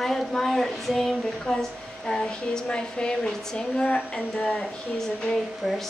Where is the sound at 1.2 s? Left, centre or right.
Centre.